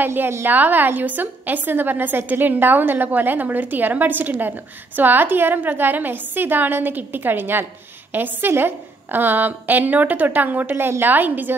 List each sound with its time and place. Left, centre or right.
0.0 s a woman's voice: right